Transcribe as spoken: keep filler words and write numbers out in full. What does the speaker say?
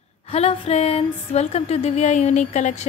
Hello friends, welcome to Divya Unique Collection.